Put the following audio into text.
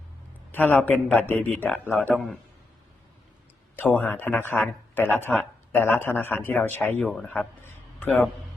ถ้าเราเป็นบัตรเดบิตอะเราต้อง โทรหาธนาคารแต่ละธนาคารที่เราใช้อยู่นะครับ เพื่อ